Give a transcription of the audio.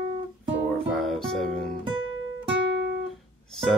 4, 5, 7, 7.